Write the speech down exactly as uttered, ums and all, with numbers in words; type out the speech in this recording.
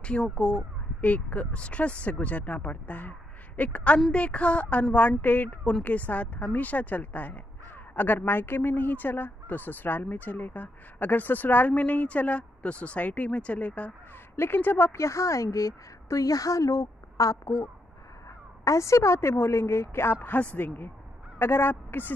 बेटियों को एक स्ट्रेस से गुजरना पड़ता है, एक अनदेखा अनवांटेड उनके साथ हमेशा चलता है। अगर मायके में नहीं चला तो ससुराल में चलेगा, अगर ससुराल में नहीं चला तो सोसाइटी में चलेगा। लेकिन जब आप यहाँ आएंगे तो यहाँ लोग आपको ऐसी बातें बोलेंगे कि आप हंस देंगे। अगर आप किसी।